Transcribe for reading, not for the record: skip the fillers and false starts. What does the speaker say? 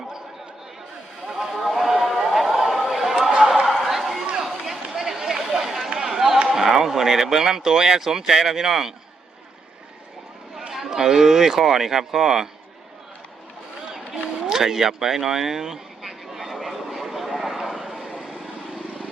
เอาวันนี้เดี๋ยวเบื้องลำตัวแอดสมใจแล้วพี่น้อง เอ้ยข้อนี่ครับข้อ ขยับไปหน่อยนึง